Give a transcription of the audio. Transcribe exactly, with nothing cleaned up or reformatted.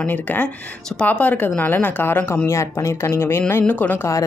பண்ணியிருக்கேன். ஸோ பாப்பா இருக்கிறதுனால நான் காரம் கம்மியாக ஆட் பண்ணியிருக்கேன். நீங்கள் வேணும்னா இன்னும் கூட காரம்.